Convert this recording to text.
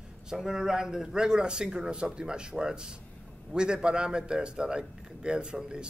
So I'm going to run the regular synchronous optimal Schwarz with the parameters that I get from this.